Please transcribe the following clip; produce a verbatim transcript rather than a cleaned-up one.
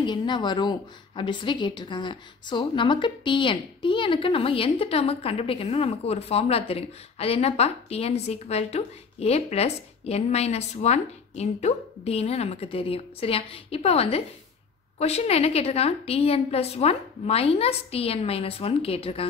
என்ன வரும் அப்படி சொல்லி கேட்டிருக்காங்க. ஸோ நமக்கு டிஎன் டிஎனுக்கு நம்ம எந்த டேர்முக்கு கண்டுபிடிக்கணும்னு நமக்கு ஒரு ஃபார்முலா தெரியும். அது என்னப்பா? T N is equal to A plus n minus one into டின்னு நமக்கு தெரியும், சரியா? இப்போ வந்து கொஷினில் என்ன கேட்டிருக்காங்க? T N plus one minus T N minus one கேட்டிருக்காங்க.